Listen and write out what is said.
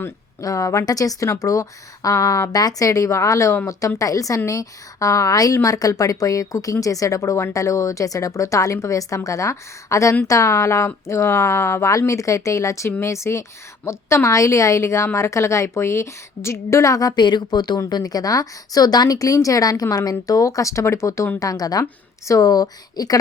వంట చేస్తున్నప్పుడు back side ఈ వాల్ మొత్తం టైల్స్ అన్నీ ఆయిల్ మరకలు పడిపోయి కుకింగ్ చేసేటప్పుడు, వంటలు చేసేటప్పుడు తాలింపు వేస్తాం కదా, అదంతా అలా వాల్ మీదకైతే ఇలా చిమ్మేసి మొత్తం ఆయిలీగా మరకలుగా అయిపోయి జిడ్డులాగా పేరుకుపోతూ ఉంటుంది కదా. సో దాన్ని క్లీన్ చేయడానికి మనం ఎంతో కష్టపడిపోతూ ఉంటాం కదా. సో ఇక్కడ.